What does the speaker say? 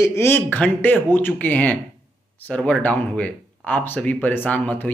1 घंटे हो चुके हैं सर्वर डाउन हुए। आप सभी परेशान मत हो।